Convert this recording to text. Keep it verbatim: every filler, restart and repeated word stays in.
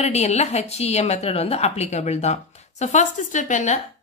மெரிடியன்ல ஹெச்இஎம் method வந்து applicable தான். So first step என்ன?